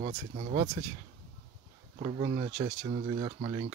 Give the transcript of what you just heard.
20 на 20. Прогонная части на дверях маленько.